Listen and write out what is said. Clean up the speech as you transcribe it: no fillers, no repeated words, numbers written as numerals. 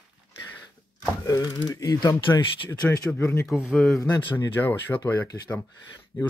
I tam część odbiorników wnętrza nie działa, światła jakieś tam. Już.